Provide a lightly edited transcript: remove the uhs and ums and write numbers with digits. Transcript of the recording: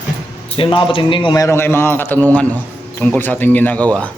So yun mga kabutingting, kung mayroon kayong mga katanungan, no, tungkol sa ating ginagawa,